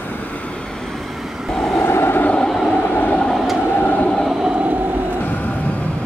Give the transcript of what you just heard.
(no speech)